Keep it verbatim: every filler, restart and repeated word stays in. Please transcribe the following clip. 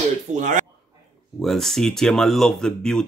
Phone, all right? Well, see it here, I love the beauty.